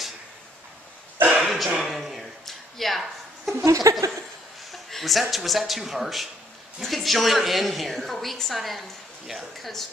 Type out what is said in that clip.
You can join in here. Yeah. Was that too harsh? You could join in here. For weeks on end. Yeah. Because.